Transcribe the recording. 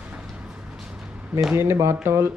මේ තියෙන්නේ bath towel.